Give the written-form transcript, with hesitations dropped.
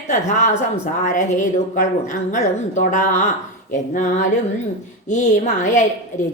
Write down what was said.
തഥാ സംസാരഹേതുക്കൾ ഗുണങ്ങളും തൊടാ. എന്നാലും ഈ മായ.